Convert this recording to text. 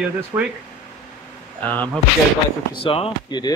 This week. Hope you guys liked what you saw. If you did,